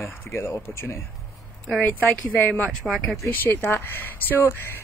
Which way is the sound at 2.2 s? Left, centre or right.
Left.